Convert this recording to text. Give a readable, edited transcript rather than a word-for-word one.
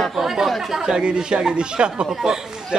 Popo, shaggy shaggy shapopo.